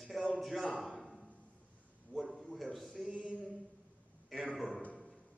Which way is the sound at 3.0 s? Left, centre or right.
Right.